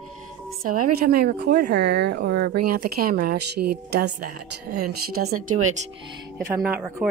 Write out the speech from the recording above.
So every time I record her or bring out the camera, she does that. And she doesn't do it if I'm not recording.